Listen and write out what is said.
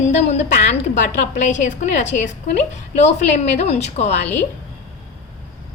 ముందు ప్యాన్కి butter apply చేసుకుని ఇలా చేసుకుని లో ఫ్లేమ్ మీద ఉంచుకోవాలి.